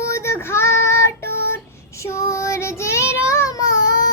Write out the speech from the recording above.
উদ্ঘাটন সূর্যের।